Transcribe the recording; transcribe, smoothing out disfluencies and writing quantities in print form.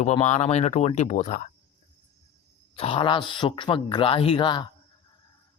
నిరుపమానమైనటువంటి బోధ, చాలా సూక్ష్మగ్రాహిగా.